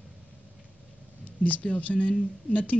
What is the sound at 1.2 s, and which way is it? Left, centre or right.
Speech, left.